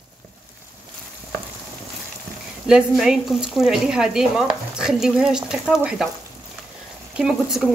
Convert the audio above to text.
لازم عينكم تكون عليها ديما، تخليوهاش دقيقة واحدة. كما قلت لكم.